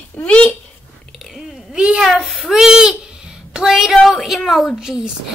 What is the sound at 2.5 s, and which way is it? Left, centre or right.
A woman's voice, centre.